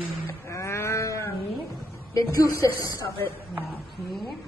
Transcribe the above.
Ah, the juices of it. Yeah, okay.